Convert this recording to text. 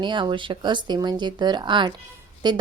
आवश्यक असते. म्हणजे दर 8 ते